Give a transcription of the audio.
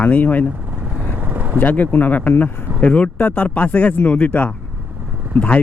মানেই হয় না। যাকে কোনো ব্যাপার না। রোডটা তার পাশে গেছে নদীটা ভাই।